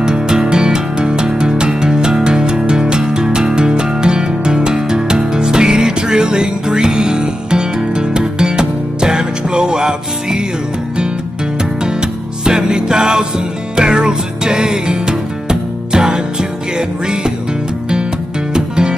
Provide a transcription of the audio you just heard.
Speedy drilling greed, damage blowout seal. 70,000 barrels a day, time to get real.